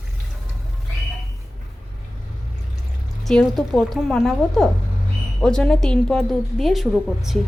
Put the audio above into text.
যেহেতু প্রথম বানাবো তো ওর জন্য 3 পোয়া দুধ দিয়ে শুরু করছি।